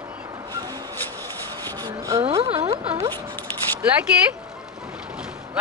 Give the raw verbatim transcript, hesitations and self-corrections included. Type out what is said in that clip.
Uh, uh, uh. Lucky?